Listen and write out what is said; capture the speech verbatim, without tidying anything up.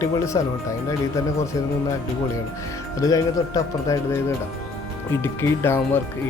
അടിപൊളി സ്ഥലം കേട്ടോ. അതിന്റെ അടിയിൽ തന്നെ കുറച്ച് നേരം നിന്ന് അടിപൊളിയാണ്. അത് കഴിഞ്ഞ് തൊട്ടപ്പുറത്തായിട്ട് ഇത് കേട്ടോ, ഇടുക്കി ഡാം വർക്ക്.